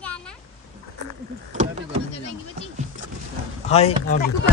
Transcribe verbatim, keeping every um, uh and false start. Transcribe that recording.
हाय।